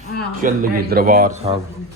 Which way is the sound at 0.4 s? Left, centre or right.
Right.